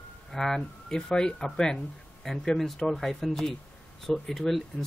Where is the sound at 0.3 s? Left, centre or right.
Centre.